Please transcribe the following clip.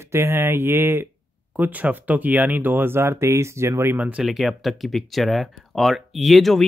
देखते हैं ये कुछ हफ्तों की यानी 2023 जनवरी मंथ से लेके अब तक की पिक्चर है। और ये जो